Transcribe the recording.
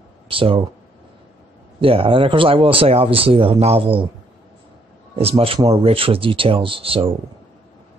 So, yeah, and of course I will say, obviously, the novel is much more rich with details, so.